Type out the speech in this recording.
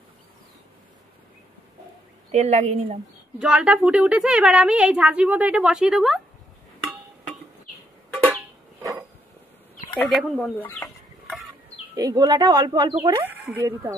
তেল লাগিয়ে নিলাম। জলটা ফুটে উঠেছে, এবার আমি এই ঝাঁঝরির মধ্যে এটা বসিয়ে দেবো। এই দেখুন বন্ধুরা, এই গোলাটা অল্প অল্প করে দিয়ে দিতে হবে।